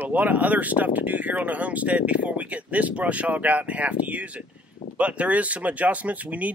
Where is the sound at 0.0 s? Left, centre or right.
Right.